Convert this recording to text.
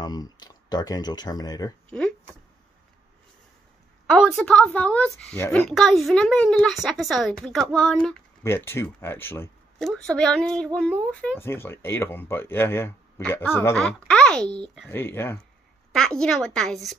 Dark Angel Terminator. Hmm? Oh, it's a part of those? Yeah. Guys, remember in the last episode we got one? We had two, actually. Ooh, so we only need one more thing? I think it's like 8 of them, but yeah. We got, that's another one. 8? 8, yeah. That, you know what that is? It's